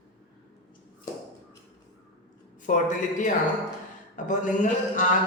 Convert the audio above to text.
Fertility ആണ്. അപ്പോൾ നിങ്ങൾ